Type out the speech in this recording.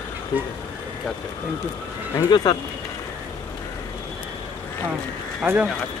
ठीक है, क्या करें। Thank you. Thank you sir. हाँ, आ जाओ।